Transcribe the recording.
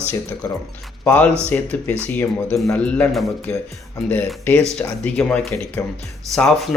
சேர்த்துக்கிறோம். பால் சேர்த்து பிசையும் போது நல்லா நமக்கு அந்த டேஸ்ட் அதிகமாக கிடைக்கும். சாஃப்ட்னஸ்.